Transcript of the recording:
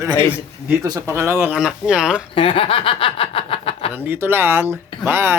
Ay, dito sa pangalawang anak niya. Nandito lang. Bye!